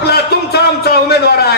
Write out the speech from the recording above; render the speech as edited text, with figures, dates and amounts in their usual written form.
आपला, तुमचा, आमचा उमेदवार आहे.